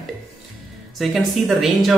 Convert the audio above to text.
So you can see the range